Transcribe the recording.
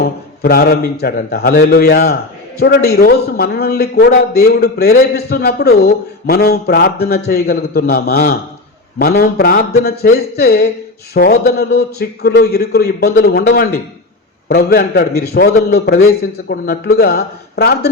ప్రారంభించాడంట. హల్లెలూయా. చూడండి, ఈరోజు మనల్ని కూడా దేవుడు ప్రేరేపిస్తున్నప్పుడు మనం ప్రార్థన చేయగలుగుతున్నామా? మనం ప్రార్థన చేస్తే శోధనలు, చిక్కులు, ఇరుకులు, ఇబ్బందులు ఉండవండి. ప్రభువే అంటాడు, మీరు శోధనలో ప్రవేశించకుండానట్లుగా ప్రార్థన.